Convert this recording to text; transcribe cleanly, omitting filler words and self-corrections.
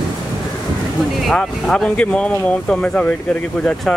आप उनकी मॉम तो हमेशा वेट करके कुछ अच्छा।